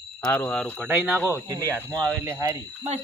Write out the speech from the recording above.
સારું સારું, કઢાઈ નાખો, જેટલી હાથમાં આવે એટલે હારી. બસ.